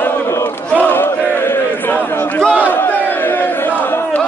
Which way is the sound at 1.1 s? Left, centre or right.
Left.